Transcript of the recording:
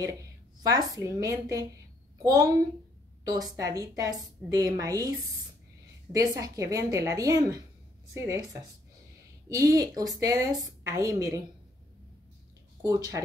Fácilmente con tostaditas de maíz, de esas que vende la Diana, sí, de esas. Y ustedes ahí miren, cucharita.